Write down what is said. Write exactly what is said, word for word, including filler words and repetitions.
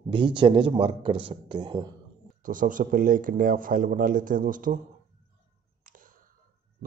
भी chainage mark कर सकते हैं। तो सबसे पहले एक नया फाइल बना लेते हैं दोस्तों।